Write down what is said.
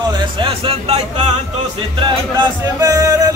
De 60 y tantos y 30 sin ver.